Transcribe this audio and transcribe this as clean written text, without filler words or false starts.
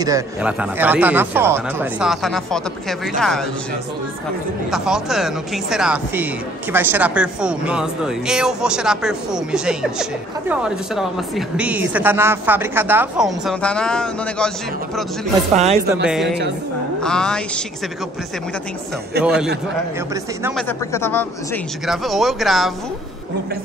Ela tá na parede. Ela tá na foto. Ela tá na parede. Se ela tá na foto é porque é verdade. Tá faltando. Quem será, Fi, que vai cheirar perfume? Nós dois. Eu vou cheirar perfume, gente. Cadê a hora de cheirar o amaciante? Bi, você tá na fábrica da Avon, você não tá no negócio de produto de limpeza. Mas faz também. Ai, chique. Você vê que eu prestei muita atenção. Eu olho. Eu prestei. Não, mas é porque eu tava... Gente, grava... ou eu gravo.